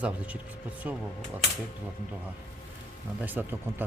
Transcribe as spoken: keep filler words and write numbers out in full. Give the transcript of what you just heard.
Завжди чітко спрацьовував, а тепер плотно дуга. Надо четвертого контакту.